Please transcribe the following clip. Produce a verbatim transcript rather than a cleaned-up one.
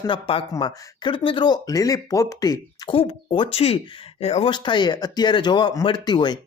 પાકમાં ખેડૂત મિત્રો, લીલી પોપટી ખૂબ ઓછી અવસ્થાએ અત્યારે જોવા મળતી હોય.